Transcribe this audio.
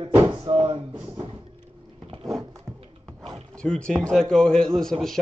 Suns. Two teams that go hitless have a shot.